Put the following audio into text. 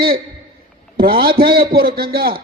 ప్రాధేయపూర్వకంగా.